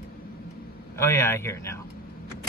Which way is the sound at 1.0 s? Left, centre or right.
Centre.